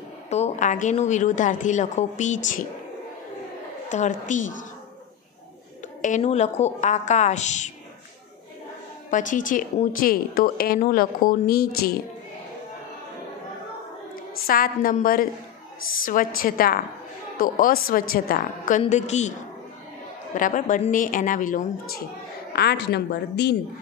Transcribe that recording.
તો આગેનું વિરુદ્ધાર્થી લખો પીછે. ધરતી, એનું લખો આકાશ. પછી છે ઊંચે, તો એનું લખો નીચે. 7 નંબર સ્વચ્છતા, તો અસ્વચ્છતા, ગંદકી, બરાબર, બંને એના વિલોમ છે. 8 નંબર દિન.